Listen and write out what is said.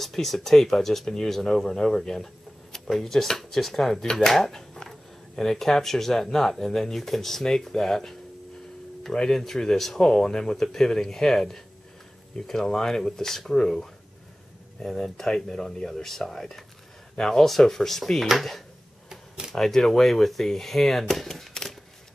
This piece of tape I've just been using over and over again, but you just kind of do that, and it captures that nut, and then you can snake that right in through this hole, and then with the pivoting head you can align it with the screw and then tighten it on the other side. Now also for speed, I did away with the hand